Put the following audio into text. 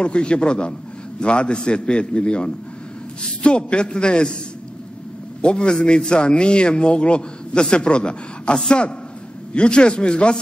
Koliko ih je prodano? 25 miliona. 115 obveznica nije moglo da se proda. A sad, juče smo izglasali